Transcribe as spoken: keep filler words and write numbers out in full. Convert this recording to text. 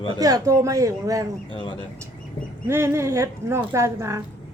เตี้ยโทรมาเองแรง เออมาเด้อ นี่นี่เฮ็ดน้องชายจะมา